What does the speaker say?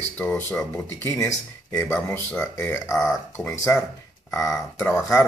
Estos botiquines vamos a comenzar a trabajar.